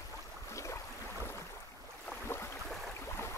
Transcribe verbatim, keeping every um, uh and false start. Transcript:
(no speech)